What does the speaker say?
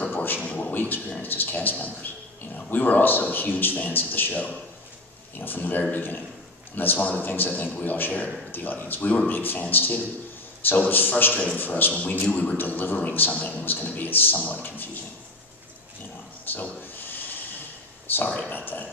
Proportional to what we experienced as cast members. You know, we were also huge fans of the show, you know, from the very beginning. And that's one of the things I think we all shared with the audience. We were big fans too. So it was frustrating for us when we knew we were delivering something that was going to be somewhat confusing. You know, so sorry about that.